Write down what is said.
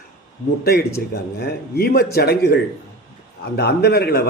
முட்டையடிச்சிருக்காங்க. ஈமச்சடங்குகள் அந்த அந்தணர்களை.